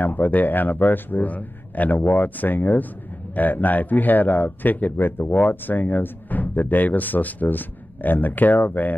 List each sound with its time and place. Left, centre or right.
0.0 s speech: left